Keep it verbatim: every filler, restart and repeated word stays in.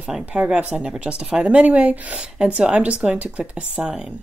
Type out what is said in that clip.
Paragraphs, I never justify them anyway, and so I'm just going to click Assign.